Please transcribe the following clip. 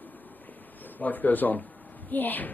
Life goes on. Yeah.